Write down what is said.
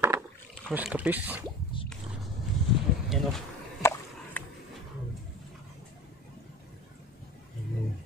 First kapis. Yan o.